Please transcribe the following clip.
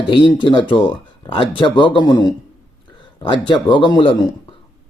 జయించినచో రాజ్యభోగములను.